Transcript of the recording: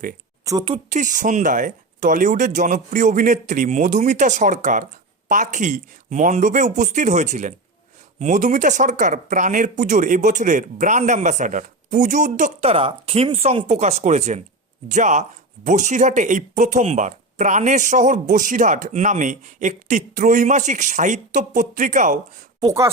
চতুর্থীর সন্ধ্যায় টলিউডের জনপ্রিয় অভিনেত্রী মধুমিতা সরকার পাখি মণ্ডপে উপস্থিত হয়েছিলেন। মধুমিতা সরকার প্রাণের পুজোর এবছরের ব্র্যান্ড অ্যাম্বাসাডার। পুজো উদ্যোক্তারা থিম সং প্রকাশ করেছেন, যা বসিরহাটে এই প্রথমবার। প্রাণের শহর বসিরহাট নামে একটি ত্রৈমাসিক সাহিত্য পত্রিকাও প্রকাশ।